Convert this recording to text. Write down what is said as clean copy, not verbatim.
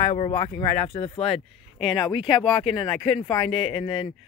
Were walking right after the flood, and we kept walking and I couldn't find it. And then